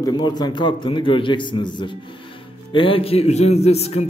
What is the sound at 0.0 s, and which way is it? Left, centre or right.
A man's voice, centre.